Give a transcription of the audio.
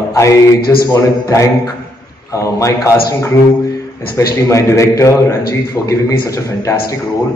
I just want to thank my cast and crew, especially my director, Ranjit, for giving me such a fantastic role.